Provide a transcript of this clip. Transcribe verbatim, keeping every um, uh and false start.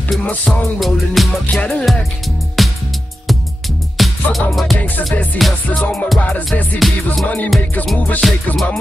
In my song, rolling in my Cadillac. For all my gangsters, desi hustlers, all my riders, desi divas, money makers, movers, shakers, mama.